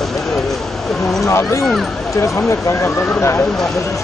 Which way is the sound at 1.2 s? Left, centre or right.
Left.